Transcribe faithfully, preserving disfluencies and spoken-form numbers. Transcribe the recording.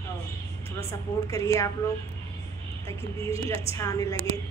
और थोड़ा सपोर्ट करिए आप लोग ताकि व्यूज अच्छा आने लगे।